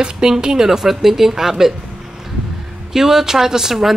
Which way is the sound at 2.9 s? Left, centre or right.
Centre.